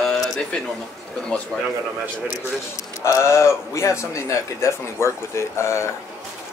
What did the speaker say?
They fit normal for the most part. They don't got no matching hoodie for this? We have something that could definitely work with it.